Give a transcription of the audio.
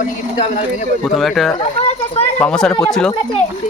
প্রথমে একটা পাঙ্গাসারে পড়ছিল।